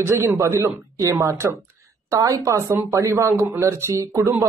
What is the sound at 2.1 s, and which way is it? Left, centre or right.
A man's voice, right.